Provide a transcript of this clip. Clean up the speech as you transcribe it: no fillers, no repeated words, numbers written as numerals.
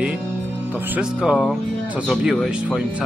To wszystko, co zrobiłeś w swoim